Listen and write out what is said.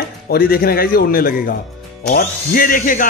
और ये देखना गाइस ये उड़ने लगेगा। और ये देखिए।